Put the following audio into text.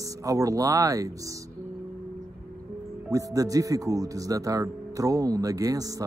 Our lives with the difficulties that are thrown against